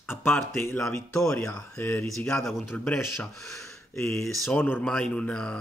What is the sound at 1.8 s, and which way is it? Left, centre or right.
A man's voice, left.